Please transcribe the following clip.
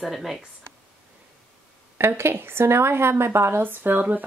that it makes. Okay, so now I have my bottles filled with